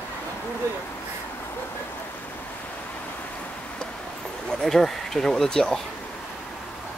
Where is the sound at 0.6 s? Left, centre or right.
Right.